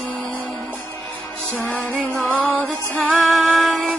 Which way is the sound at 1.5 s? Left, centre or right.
Centre.